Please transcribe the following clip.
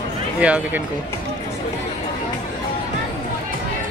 Yeah, we can go.